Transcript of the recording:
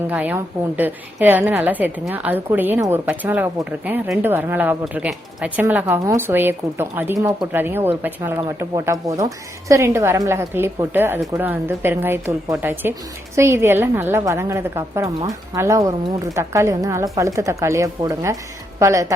வெங்காயம், பூண்டு இதை வந்து நல்லா சேர்த்துங்க. அது கூடயே நான் ஒரு பச்சை மிளகாய் போட்டிருக்கேன், 2 வரமிளகாய் போட்டிருக்கேன். பச்சை மிளகாவும் சுவையை கூட்டும், அதிகமாக போட்டுறாதீங்க, ஒரு பச்சை மிளகாய் மட்டும் போட்டால் போதும். ஸோ 2 வரமிளகாய் கிள்ளி போட்டு அது கூட வந்து பெருங்காயத்தூள் போட்டாச்சு. ஸோ இது எல்லாம் நல்லா வதங்கினதுக்கு அப்புறமா நல்லா ஒரு 3 தக்காளி வந்து நல்லா பழுத்த தக்காளியாக போடுங்க.